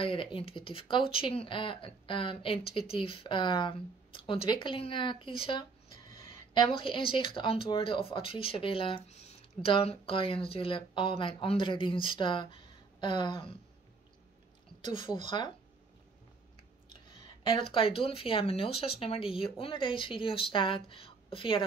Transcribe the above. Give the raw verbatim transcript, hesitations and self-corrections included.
Je de intuïtief coaching, uh, um, intuïtief um, ontwikkeling uh, kiezen. En mocht je inzichten, antwoorden of adviezen willen, dan kan je natuurlijk al mijn andere diensten um, toevoegen. En dat kan je doen via mijn nul zes nummer die hier onder deze video staat. Via de